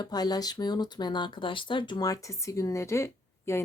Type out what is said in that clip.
Paylaşmayı unutmayın arkadaşlar. Cumartesi günleri.